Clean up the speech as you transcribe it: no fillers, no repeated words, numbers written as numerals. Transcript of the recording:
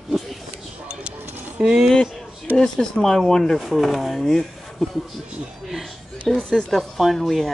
See, this is my wonderful life. This is the fun we have.